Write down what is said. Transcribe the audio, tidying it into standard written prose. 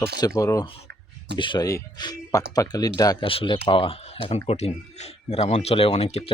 সবচেয়ে বড় বিষয়, পাখপাখালির ডাক আসলে পাওয়া এখন কঠিন। গ্রাম অঞ্চলে অনেক ক্ষেত্রে।